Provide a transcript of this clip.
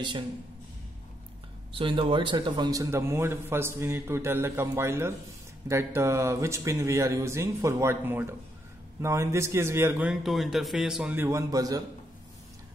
So in the void setup function, the mode, first we need to tell the compiler that which pin we are using for what mode. Now in this case we are going to interface only one buzzer.